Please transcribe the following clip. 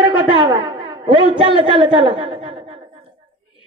କଥା ହେବା। ହଉ, ଚାଲ ଚାଲ ଚାଲ।